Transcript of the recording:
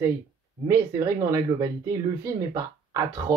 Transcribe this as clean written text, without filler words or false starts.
Mais c'est vrai que dans la globalité, le film n'est pas atroce.